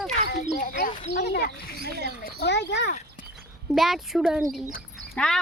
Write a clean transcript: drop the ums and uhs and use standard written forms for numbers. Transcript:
Bat చూడండి.